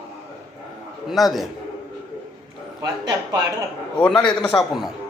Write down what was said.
என்னது? ஒரு நாள் எத்தனை சாப்பிட்ணும்?